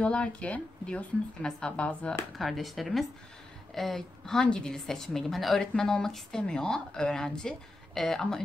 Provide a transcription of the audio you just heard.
Diyorsunuz ki mesela bazı kardeşlerimiz hangi dili seçmeliyim? Hani öğretmen olmak istemiyor öğrenci ama